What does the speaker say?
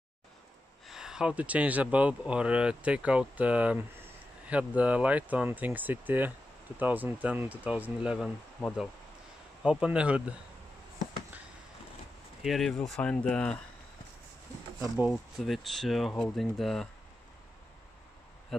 How to change a bulb or take out the headlight on Think City 2010-2011 model. Open the hood. Here you will find a bolt which holding the